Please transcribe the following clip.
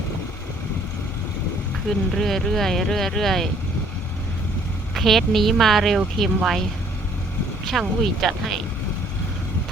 ขึ้นเรื่อยๆเรื่อยๆ เคสนี้มาเร็วเคมไว ช่างอุ้ยจัดให้